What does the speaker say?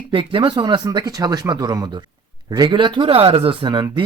Bekleme sonrasındaki çalışma durumudur. Regülatör arızasının